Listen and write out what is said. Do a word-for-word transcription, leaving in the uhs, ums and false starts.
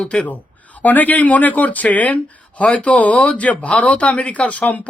ভারতেরও। অনেকেই মনে করছেন হয়তো যে ভারত আমেরিকার সম্পর্ক।